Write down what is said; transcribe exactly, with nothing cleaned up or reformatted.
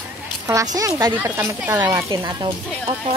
Kelasnya yang tadi pertama kita lewatin atau oh kelas.